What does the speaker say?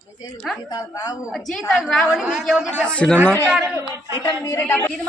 జీతాలు రావని మీకు ఎవరు చెప్పారు? సినన్న? అధికారులు. రిటర్న్ మీరే డబ్బులు.